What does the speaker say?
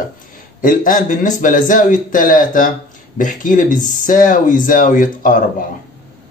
الآن بالنسبة لزاوية 3 بحكي لي بتساوي زاوية 4.